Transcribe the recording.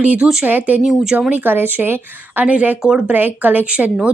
લીધું છે તેની ઉજવણી કરે છે અને રેકોર્ડ બ્રેક કલેક્શનનો.